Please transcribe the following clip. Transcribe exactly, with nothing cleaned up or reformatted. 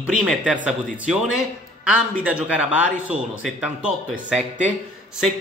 Prima e terza posizione, ambi da giocare a Bari sono settantotto e sette,